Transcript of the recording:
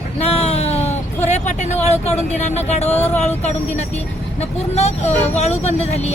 ना खोऱ्यापाट्यानं वाळू काढून देणार, ना गाढवावर वाळू काढून देणार, ती ना पूर्ण वाळू बंद झाली.